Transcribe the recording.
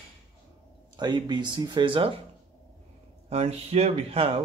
IBC phasor, and here we have